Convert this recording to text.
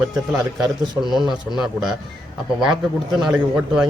பட்சத்தில் அது கருத்து சொல்லணும்னு நான் சொன்னால் கூட அப்போ வாக்கு கொடுத்து நாளைக்கு ஓட்டு வாங்கி.